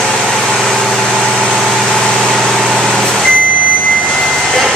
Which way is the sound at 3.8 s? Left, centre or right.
Left.